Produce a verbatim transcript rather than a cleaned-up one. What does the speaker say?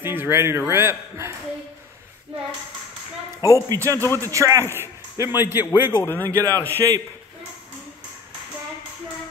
He's ready to rip. Oh, be gentle with the track. It might get wiggled and then get out of shape.